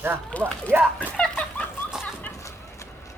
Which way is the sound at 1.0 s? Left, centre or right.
Left.